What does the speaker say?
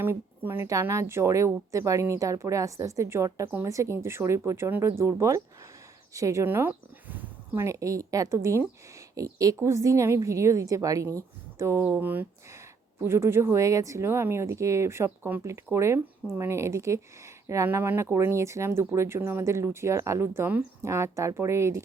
আমি মানে টানা জ্বরে উঠতে পারিনি। তারপরে আস্তে আস্তে জ্বরটা কমেছে, কিন্তু শরীর প্রচণ্ড দুর্বল, সেই জন্য মানে এই এতদিন, এই 21 দিন আমি ভিডিও দিতে পারিনি। তো পুজো টুজো হয়ে গেছিলো, আমি ওদিকে সব কমপ্লিট করে মানে এদিকে রান্না বান্না করে নিয়েছিলাম দুপুরের জন্য আমাদের লুচি আর আলুর দম। আর তারপরে এদিকে।